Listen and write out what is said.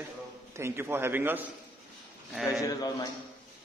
Thank you for having us. Pleasure is all mine.